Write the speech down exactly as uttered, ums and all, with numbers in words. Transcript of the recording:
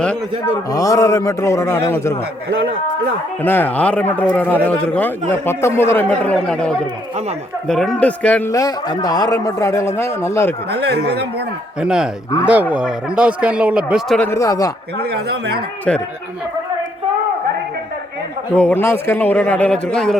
ஆறரை மீட்டரில் ஒரு இடம் அடையாளம் வச்சுருக்கோம். என்ன, ஆறரை மீட்டர் ஒரு இடம் அடையாளம் வச்சுருக்கோம். இங்கே பத்தொம்போதரை மீட்டரில் ஒன்று அடையாளம் வச்சுருக்கோம். ஆமாம் ஆமாம். இந்த ரெண்டு ஸ்கேனில் அந்த ஆறரை மீட்டர் அடையாளம் தான் நல்லா இருக்கு. நல்லா இருக்கு, தான் போடணும். என்ன, இந்த ஒ- ரெண்டாவது ஸ்கேனில் உள்ள பெஸ்ட் இடங்கிறது அதான். எங்களுக்கு அதான் வேணும். சரி, இப்போ ஒன்றாவது ஸ்கேனில் ஒரு இடம் அடையாளம் வச்சுருக்கோம். இதில்.